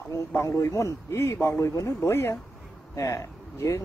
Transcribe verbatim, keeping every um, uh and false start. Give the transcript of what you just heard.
បងលុយមុនអីបងលុយមុនលុយយើង។